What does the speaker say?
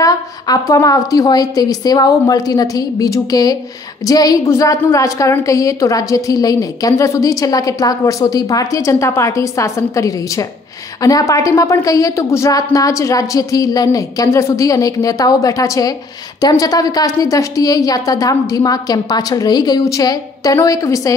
આપવામાં આવતી હોય તેવી સેવાઓ મળતી નથી. બીજું કે જે અહીં ગુજરાતનું રાજકારણ કહીએ તો રાજ્યથી લઈને કેન્દ્ર સુધી છેલ્લા કેટલાક વર્ષોથી ભારતીય જનતા પાર્ટી શાસન કરી રહી છે અને આ પાર્ટીમાં પણ કહીએ તો ગુજરાતના જ રાજ્યથી લઈને કેન્દ્ર સુધી અનેક નેતાઓ બેઠા છે. તેમ છતાં વિકાસની દ્રષ્ટિએ યાત્રાધામ ઢીમા કેમ પાછળ રહી ગયું છે તેનો એક વિષય.